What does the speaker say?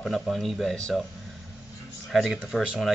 Up on eBay, so I had to get the first one I